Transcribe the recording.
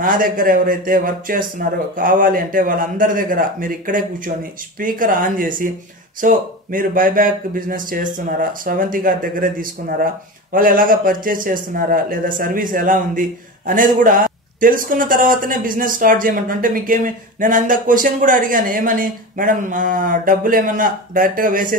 నా దగ్గర ఎవరైతే వర్క్ చేస్తున్నారో కావాలి అంటే వాళ్ళందరి దగ్గర మీరు ఇక్కడే కూర్చొని స్పీకర్ ఆన్ చేసి, సో మీరు బైబ్యాక్ బిజినెస్ చేస్తున్నారా, స్రవంతి గారి దగ్గరే తీసుకున్నారా, వాళ్ళు ఎలాగా పర్చేస్ చేస్తున్నారా, లేదా సర్వీస్ ఎలా ఉంది అనేది కూడా తెలుసుకున్న తర్వాతనే బిజినెస్ స్టార్ట్ చేయమంటారు. అంటే మీకేమి, నేను అంద క్వశ్చన్ కూడా అడిగాను ఏమని, మేడం డబ్బులు ఏమన్నా డైరెక్ట్గా వేసే.